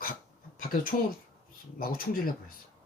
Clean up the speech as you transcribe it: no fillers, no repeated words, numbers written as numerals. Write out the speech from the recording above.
밖에서 총으로 마구 총질을 해버렸어.